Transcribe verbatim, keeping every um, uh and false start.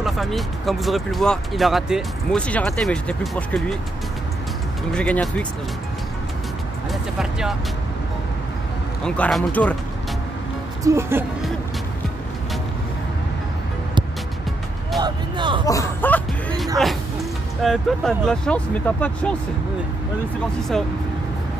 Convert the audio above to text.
La famille, comme vous aurez pu le voir, il a raté. Moi aussi j'ai raté, mais j'étais plus proche que lui. Donc j'ai gagné un Twix. Allez, c'est parti, hein. Encore à mon tour. Oh mais non, mais non. euh, toi t'as de la chance, mais t'as pas de chance. Allez, c'est parti, ça.